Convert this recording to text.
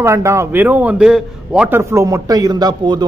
வேண்டாம், வெறும் வந்து வாட்டர் ஃப்ளோ மட்டும் இருந்தால் போதும்.